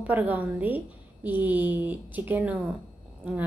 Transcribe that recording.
సూపర్గా ఉంది ఈ చికెను.